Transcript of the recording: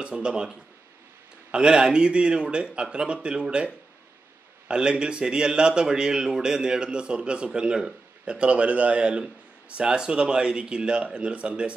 സ്വന്തമാക്കി. അങ്ങനെ അനീതിയിലൂടെ, അക്രമത്തിലൂടെ, അല്ലെങ്കിൽ ശരിയല്ലാത്ത വഴികളിലൂടെ നേടുന്ന സ്വർഗസുഖങ്ങൾ എത്ര വലുതായാലും ശാശ്വതമായിരിക്കില്ല എന്നൊരു സന്ദേശം.